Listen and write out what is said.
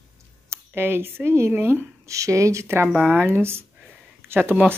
É isso aí, né? Cheio de trabalhos. Já tô mostrando.